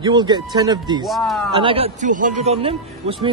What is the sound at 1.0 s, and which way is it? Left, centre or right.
Speech, centre.